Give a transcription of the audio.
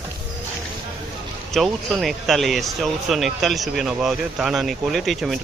1441, 1441 રૂપિયાનો ભાવ છે. ધાણાની ક્વોલિટી છે મિત્રો.